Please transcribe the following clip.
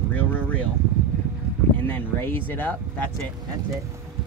Reel, reel, reel. And then raise it up. That's it, that's it.